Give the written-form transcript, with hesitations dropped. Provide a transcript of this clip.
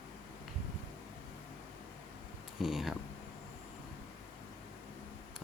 นี่ครับ